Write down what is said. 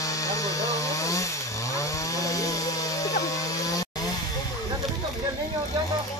Mira, mira el niño, ¿qué onda?